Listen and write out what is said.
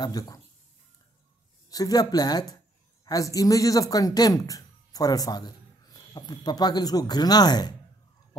अब देखो, Sylvia Plath has images of contempt for her father. अपने पापा के लिए उसको घृणा है।